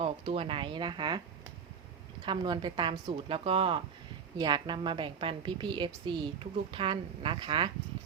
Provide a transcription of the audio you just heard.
ออกตัวไหนนะคะ คำนวณไปตามสูตรแล้วก็อยากนำมาแบ่งปันพี่ๆ FC ทุกๆท่านนะคะ